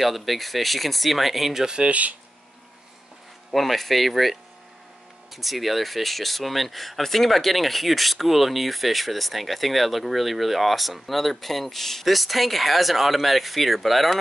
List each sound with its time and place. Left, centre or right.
0.0 s speech: centre
1.8 s speech: right
3.5 s speech: centre